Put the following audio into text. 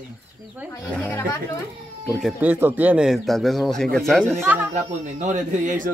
Ahí hay que grabarlo, ¿eh? Porque pisto tiene, tal vez unos 100 quetzales. Jason trapos menores de Jason.